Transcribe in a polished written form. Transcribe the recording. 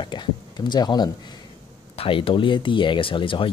嘅。咁即係可能提到呢一啲嘢嘅時候，你就可以。